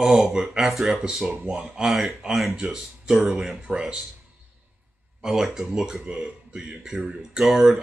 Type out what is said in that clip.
Oh, but after episode 1, I am just thoroughly impressed. I like the look of the Imperial Guard.